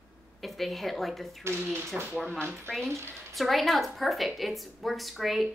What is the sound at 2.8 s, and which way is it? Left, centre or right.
Speech, right.